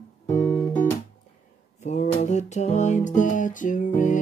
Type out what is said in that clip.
For all the times that you